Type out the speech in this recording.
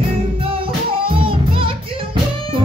In the whole fucking world.